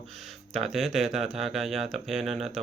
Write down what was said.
Dasete dasadhā kāyā sabbe nānattavaṇṇino,